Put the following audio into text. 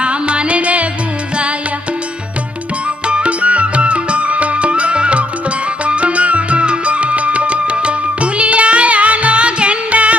মানে রে বুঝাইয়া। তুলিয়া আনো গেন্ডা।